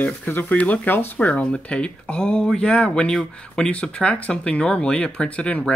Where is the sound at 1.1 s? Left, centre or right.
Left.